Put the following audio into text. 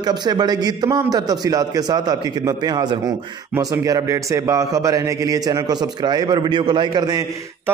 कब से बढ़ेगी, तमाम तर तफसीलात के साथ आपकी खिदमत में हाजिर हूँ। मौसम की हर अपडेट से बाखबर रहने के लिए चैनल को सब्सक्राइब और वीडियो को लाइक कर दें।